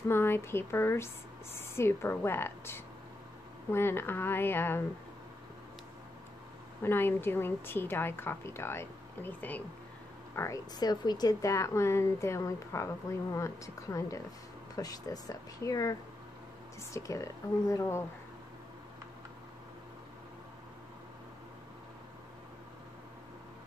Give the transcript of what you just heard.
My papers super wet when I am doing tea dye, coffee dye, anything. All right, so if we did that one, then we probably want to kind of push this up here just to give it a little.